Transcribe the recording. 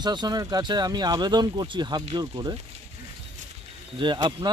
প্রশাসনের কাছে আমি আবেদন করছি হাত জোর করে যে আপনার।